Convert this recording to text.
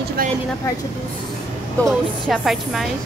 A gente vai ali na parte dos doces. Gente, é a parte mais